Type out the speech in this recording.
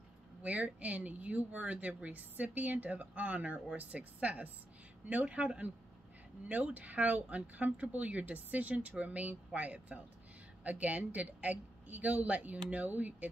Wherein you were the recipient of honor or success, note how uncomfortable your decision to remain quiet felt. Again, did ego let you know it